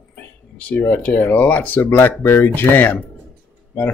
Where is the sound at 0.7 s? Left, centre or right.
Left.